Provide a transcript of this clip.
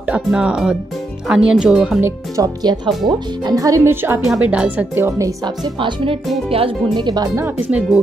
अपना अनियन जो हमने चॉप किया था वो, एंड हरी मिर्च आप यहाँ पे डाल सकते हो अपने हिसाब से। 5 मिनट वो प्याज भूनने के बाद ना आप इसमें गोभी।